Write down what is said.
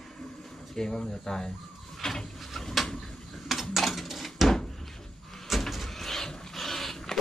เกรงว่ามันจะตาย